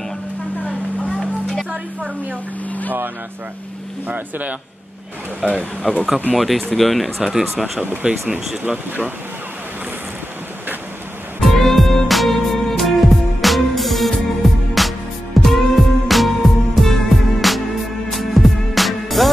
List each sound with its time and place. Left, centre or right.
1.1 s a sound: centre
4.1 s speech: right
5.4 s speech: centre
8.0 s speech: right
11.4 s music: centre